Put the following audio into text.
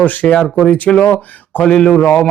Share করেছিল খলিলুর রহমান।